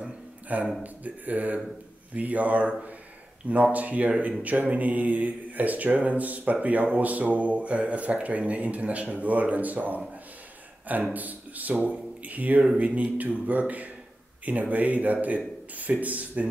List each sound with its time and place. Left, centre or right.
0.5 s speech: right
11.1 s a man's voice: right